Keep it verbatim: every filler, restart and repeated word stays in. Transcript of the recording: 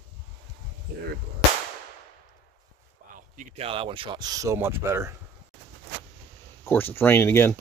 There it goes. Wow, you can tell that one shot so much better. Of course, it's raining again.